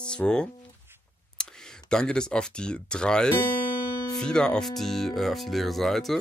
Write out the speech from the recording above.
2. Dann geht es auf die 3, wieder auf die leere Saite.